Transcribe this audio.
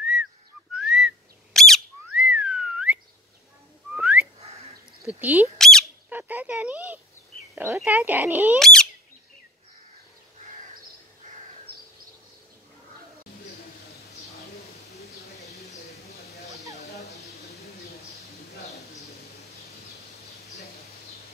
Tuti? Tota Jani. Tota Jani.